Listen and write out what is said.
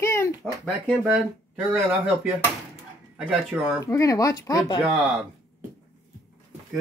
In. Oh, back in, bud. Turn around, I'll help you. I got your arm. We're going to watch Papa. Good job.